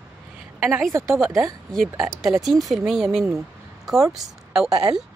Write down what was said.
أنا عايزه الطبق ده يبقى 30% منه carbs أو أقل.